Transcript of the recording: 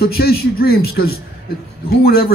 So chase your dreams, because who would ever